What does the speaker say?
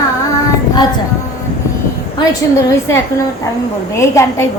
আচ্ছা, অনেক সুন্দর হয়েছে। এখন আমার তামিম বলবে, এই গানটাই।